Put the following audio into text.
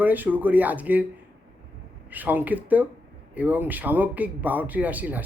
শুরু করি আজকের সংক্ষিপ্ত এবং সামগ্রিক 12টি রাশি।